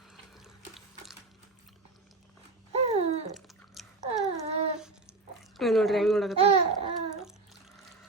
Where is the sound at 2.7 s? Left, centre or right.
Centre.